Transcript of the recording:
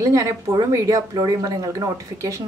ഞാൻ എപ്പോഴും video upload ചെയ്യുമ്പോൾ നിങ്ങൾക്ക് നോട്ടിഫിക്കേഷൻ